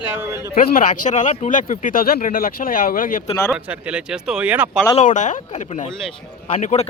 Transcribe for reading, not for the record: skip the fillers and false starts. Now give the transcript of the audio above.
Friends, మరి అక్షరాల 2,50,000, 2,50,000 చెప్తున్నారు. ఒకసారి తెలియజేస్తూ, ఏనా పళ్ళలో కూడా కలిపినాయి అన్ని కూడా.